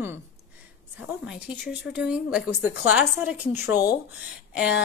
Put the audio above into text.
is that what my teachers were doing? Like, was the class out of control?